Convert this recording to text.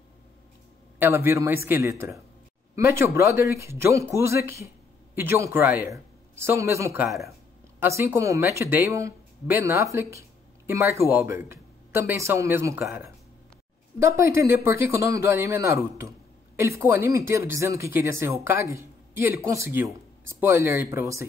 Ela vira uma esqueletra. Matthew Broderick, John Cusack e Jon Cryer são o mesmo cara. Assim como Matt Damon, Ben Affleck e Mark Wahlberg também são o mesmo cara. Dá pra entender por que que o nome do anime é Naruto. Ele ficou o anime inteiro dizendo que queria ser Hokage e ele conseguiu. Spoiler aí pra vocês.